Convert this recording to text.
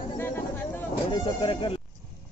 Ladies ఒక్కరెక్కరు.